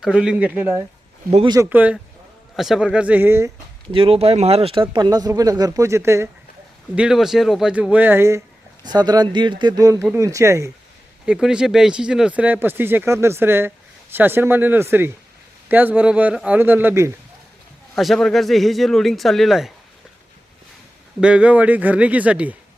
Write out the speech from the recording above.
कडुलिंब घेतलेला आहे. बघू शकतोय, अशा प्रकारचे हे जे रोप आहे महाराष्ट्रात 50 रुपये घरपोच येते. 1.5 वर्षे रोपाचे वय आहे, साधारण 1.5 ते 2 फूट उंची आहे. 1982ची नर्सरी आहे, 35 एकरात नर्सरी आहे, शासनमान्य नर्सरी, त्याचबरोबर अनुदानला बिल. अशा प्रकारचे हे जे लोडिंग चाललेलं आहे बेळगाववाडी घरणिकीसाठी.